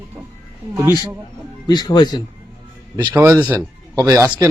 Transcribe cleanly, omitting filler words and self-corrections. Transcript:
তো বিষ খাওয়াইছেন? বিষ খাওয়াই দিয়েছেন কবে? আজকে?